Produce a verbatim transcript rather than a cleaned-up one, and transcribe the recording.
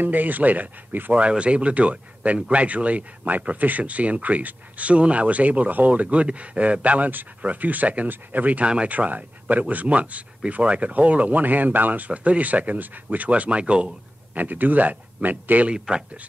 Days later before I was able to do it. Then gradually my proficiency increased. Soon I was able to hold a good uh, balance for a few seconds every time I tried. But it was months before I could hold a one-hand balance for thirty seconds, which was my goal. And to do that meant daily practice.